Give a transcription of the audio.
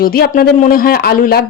যদি আপনাদের মনে হয় আলু লাগবে।